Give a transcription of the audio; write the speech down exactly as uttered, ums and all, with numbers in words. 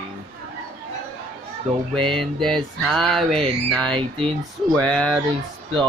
The wind is high and nineteen sweating.